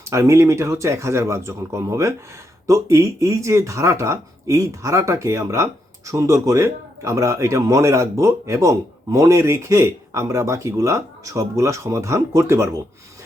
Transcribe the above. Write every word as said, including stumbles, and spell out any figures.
আর millimetre হচ্ছে এক হাজার ভাগ যখন কম হবে। তো এই এই যে ধারাটা, এই ধারাটাকে আমরা সুন্দর করে আমরা এটা মনে রাখবো এবং মনে রেখে আমরা বাকিগুলা সবগুলা সমাধান করতে পারবো।